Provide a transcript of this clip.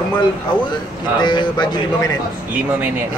Normal hour kita bagi 5 minit. 5 minit.